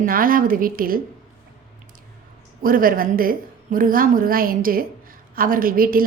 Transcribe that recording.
நாலாவது வீட்டில் ஒருவர் வந்து முருகா முருகா என்று அவர்கள் வீட்டில்.